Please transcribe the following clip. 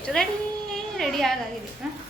Ready ready ಆಗಾಗಿದೆ.